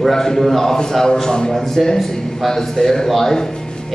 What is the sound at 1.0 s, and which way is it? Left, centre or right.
Speech, left.